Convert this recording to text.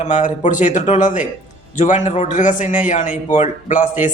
Report ചെയ്തിട്ടുള്ളത്. Juan റോഡ്രിഗസിനെയാണ് ഇപ്പോൾ Blasters.